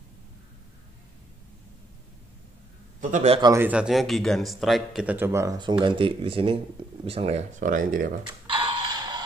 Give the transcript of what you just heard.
Tetap ya kalau hit satunya Gigan Strike, kita coba langsung ganti di sini, bisa nggak ya suaranya jadi apa?